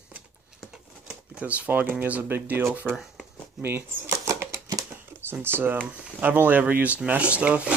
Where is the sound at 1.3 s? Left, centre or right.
Right.